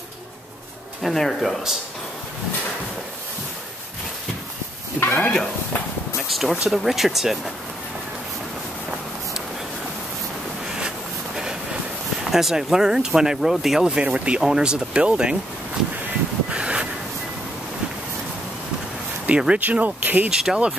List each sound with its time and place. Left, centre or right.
1.0 s speech: centre
5.2 s speech: centre
6.2 s a sound: centre
6.7 s speech: centre
12.3 s speech: centre
13.8 s speech: right
16.4 s a sound: right
19.2 s speech: right
19.6 s speech: right
20.2 s speech: centre